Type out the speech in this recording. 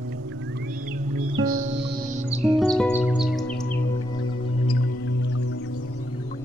(no speech)